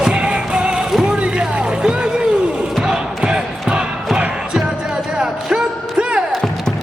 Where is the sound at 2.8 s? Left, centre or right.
Centre.